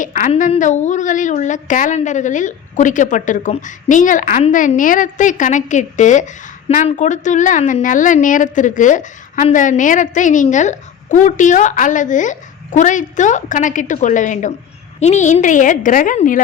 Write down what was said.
அந்தந்த ஊர்களில் உள்ள கேலண்டர்களில் குறிக்கப்பட்டிருக்கும். நீங்கள் அந்த நேரத்தை கணக்கிட்டு நான் கொடுத்துள்ள அந்த நல்ல நேரத்திற்கு அந்த நேரத்தை நீங்கள் கூட்டியோ அல்லது குறைத்தோ கணக்கிட்டு கொள்ள வேண்டும். இனி இன்றைய கிரக நில.